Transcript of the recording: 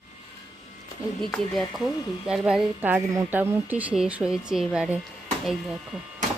এদিকে দেখো রিজার্ভারের কাজ মোটামুটি শেষ হয়েছে এবারে। এই দেখো।